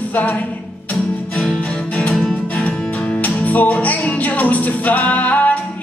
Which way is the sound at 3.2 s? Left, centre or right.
Left.